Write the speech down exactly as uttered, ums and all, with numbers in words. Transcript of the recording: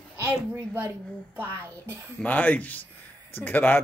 Everybody will buy it. Nice. It's a good idea.